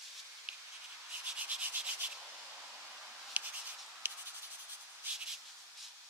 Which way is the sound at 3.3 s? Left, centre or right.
Right.